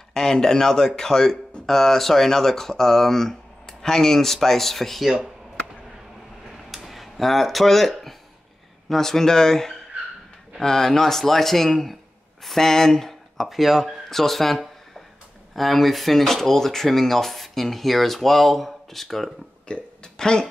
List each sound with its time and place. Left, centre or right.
0.1 s speech: centre
6.5 s a sound: centre
8.8 s speech: centre
13.5 s speech: centre
19.7 s speech: centre